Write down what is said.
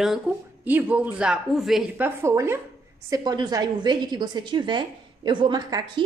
Branco e vou usar o verde para folha. Você pode usar aí o verde que você tiver. Eu vou marcar aqui.